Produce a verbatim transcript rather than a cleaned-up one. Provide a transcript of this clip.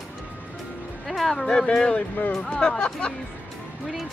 They haven't really They barely moved. Oh, jeez. We need